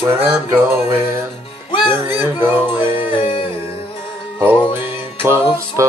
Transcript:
Where I'm going, where you're going. Hold me close.